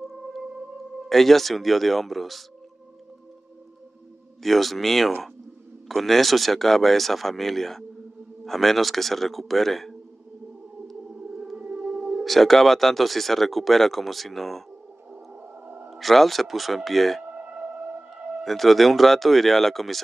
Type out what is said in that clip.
Ella se hundió de hombros. Dios mío, con eso se acaba esa familia, a menos que se recupere. Se acaba tanto si se recupera como si no. Ralph se puso en pie. Dentro de un rato iré a la comisaría.